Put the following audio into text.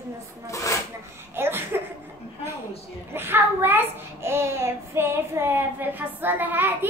نحوش يعني. نحوش في الحصالة هذه.